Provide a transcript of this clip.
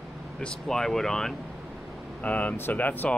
This plywood on. So that's all.